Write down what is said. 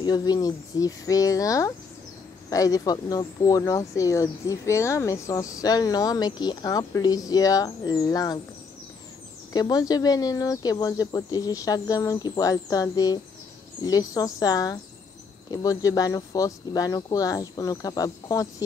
Yo vini diferan. Sa vle di fòk nou pwononse yo diferan, men se yon sèl non an, men ki an plizyè lang. Ke Bondye beni nou, ke Bondye pwoteje chak grenn moun ki pral tande leson sa a. Ke Bondye ba nou fòs, li ba nou kouraj pou nou kapab kontinye.